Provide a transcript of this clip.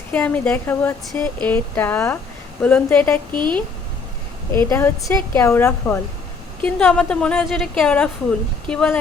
আজকে আমি দেখাবো হচ্ছে এটা, বলুন তো এটা কি? এটা হচ্ছে কেওড়া ফল, কিন্তু আমার তো মনে হচ্ছে এটা কেওড়া ফুল, কি বলেন?